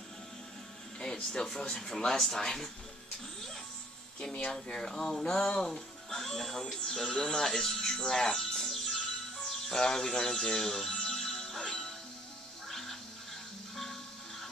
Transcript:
Hey, it's still frozen from last time. Get me out of here. Oh no! The Luma is trapped. What are we gonna do?